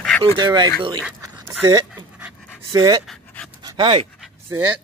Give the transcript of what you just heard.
Ain't that right, Bully? Sit. Sit. Hey, sit.